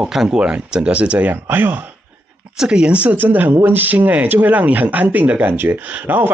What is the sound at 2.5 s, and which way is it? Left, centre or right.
Speech, centre.